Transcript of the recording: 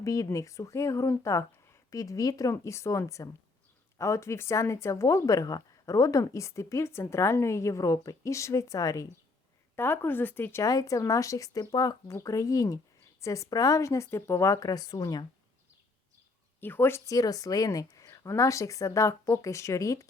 Бідних, сухих ґрунтах, під вітром і сонцем. А от вівсяниця Волберга родом із степів Центральної Європи, із Швейцарії. Також зустрічається в наших степах в Україні. Це справжня степова красуня. І хоч ці рослини в наших садах поки що рідкі,